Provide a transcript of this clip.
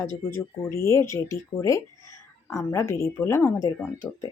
সাজুগুজু করিয়ে রেডি করে আমরা বেরিয়ে পড়লাম আমাদের গন্তব্যে।